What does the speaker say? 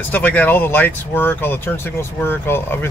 Stuff like that. All the lights work, all the turn signals work,